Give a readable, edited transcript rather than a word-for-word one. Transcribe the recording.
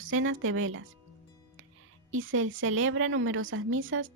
Docenas de velas, y se celebran numerosas misas.